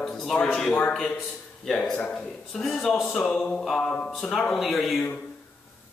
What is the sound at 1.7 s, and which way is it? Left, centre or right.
Music, centre.